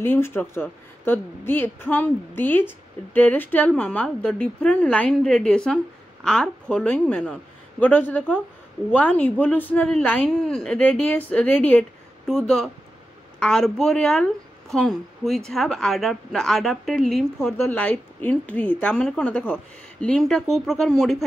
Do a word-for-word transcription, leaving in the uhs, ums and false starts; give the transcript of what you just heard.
Limb structure. ତ the from these terrestrial mammal, the different line radiation are following manner. ଗୋଟେ ହେଉଛି ଦେଖ, one evolutionary line radius radiate to the arboreal form which have adapt, adapted limb for the life in tree. ତା ମାନେ କ'ଣ ଦେଖ, ଲିମ୍ବଟା କେଉଁ ପ୍ରକାର ମୋଡ଼ିଫାଇ।